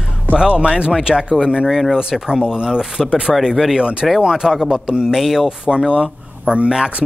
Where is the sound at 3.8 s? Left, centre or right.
Right.